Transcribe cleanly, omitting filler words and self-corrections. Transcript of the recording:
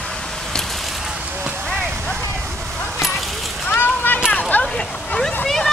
All right, okay. Oh my God, okay. You see that?